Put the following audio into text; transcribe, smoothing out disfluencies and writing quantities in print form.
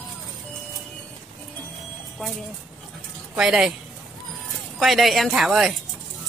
Quay đi. Quay đây. Quay đây em Thảo ơi.